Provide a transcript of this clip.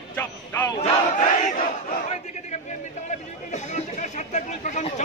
জবাব দাও। দিকে দিকে মিথ্যা বিজেপি। স্বার্থে পুলিশ প্রশাসন।